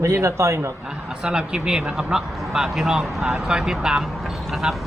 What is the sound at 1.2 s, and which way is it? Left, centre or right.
Speech, centre.